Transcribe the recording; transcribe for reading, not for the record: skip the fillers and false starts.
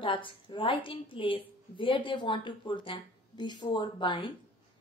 Products right in place where they want to put them before buying.